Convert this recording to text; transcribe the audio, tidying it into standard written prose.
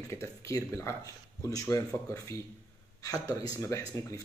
كتفكير بالعقل كل شوية نفكر فيه، حتى رئيس المباحث ممكن.